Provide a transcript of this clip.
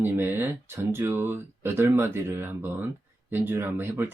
님의 전주 8마디를 한번 연주를 한번 해볼.